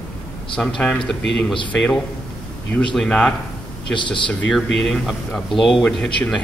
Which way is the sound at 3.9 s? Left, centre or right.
Left.